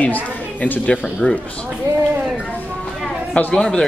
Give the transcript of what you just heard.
Into different groups. How's it going over there?